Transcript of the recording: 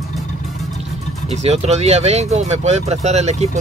Y si otro día vengo, me pueden prestar el equipo.